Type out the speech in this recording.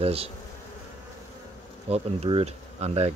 There's open brood and egg.